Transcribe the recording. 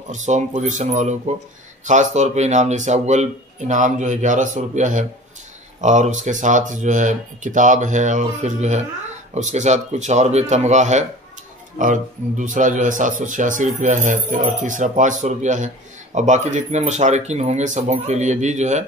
और सोम पोजीशन वालों को ख़ास तौर पे इनाम, जैसे अव्वल इनाम जो है 1100 रुपया है और उसके साथ जो है किताब है और फिर जो है उसके साथ कुछ और भी तमगा है, और दूसरा जो है 786 रुपया है और तीसरा 500 रुपया है। और बाकी जितने मुशारकिन होंगे सबों के लिए भी जो है।